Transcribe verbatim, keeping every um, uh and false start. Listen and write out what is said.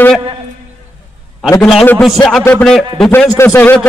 हुए। हालांकि लालू पीछे आके अपने डिफेंस को सहयोग।